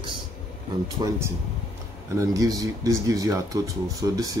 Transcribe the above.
And 20, and then this gives you our total. So this